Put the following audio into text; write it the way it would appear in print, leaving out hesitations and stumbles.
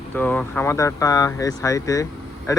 তো আমাদের একটা এই সাইটে এটা।